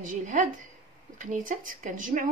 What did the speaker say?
نجي لهاد القنيتات كنجمعهم.